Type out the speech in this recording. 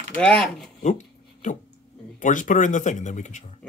That. Oop. Nope. Or just put her in the thing and then we can show her.